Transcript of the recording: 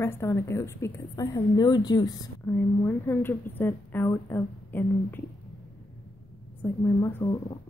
Rest on a couch because I have no juice. I'm 100% out of energy. It's like my muscle.